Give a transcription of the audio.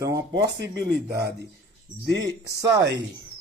Então a possibilidade de sair.